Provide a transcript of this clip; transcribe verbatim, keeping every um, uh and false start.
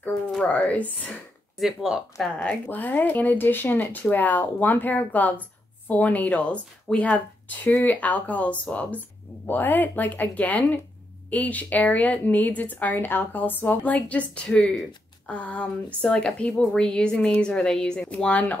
Gross. Ziploc bag. What? In addition to our one pair of gloves, four needles, we have two alcohol swabs. What? Like again, each area needs its own alcohol swab. Like just two. Um, so like are people reusing these or are they using one?